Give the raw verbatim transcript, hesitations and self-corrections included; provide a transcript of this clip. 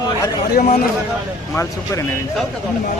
माल सुपर आहे नवीन.